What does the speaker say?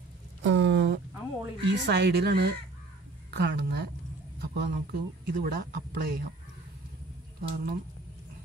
ഈ സൈഡിലാണ് കാണുന്നത്. അപ്പോൾ നമുക്ക് ഇതിവിടെ അപ്ലൈ ചെയ്യാം. കാരണം.